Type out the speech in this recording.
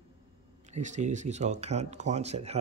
Hey Steve, these are Quonset.